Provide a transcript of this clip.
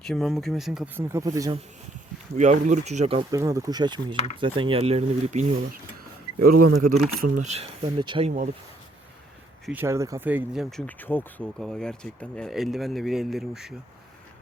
Şimdi ben bu kümesin kapısını kapatacağım. Bu yavrular uçacak, altlarına da kuş açmayacağım. Zaten yerlerini bilip iniyorlar. Yorulana kadar uçsunlar. Ben de çayımı alıp şu içeride kafeye gideceğim çünkü çok soğuk hava gerçekten. Yani eldivenle bile ellerim üşüyor.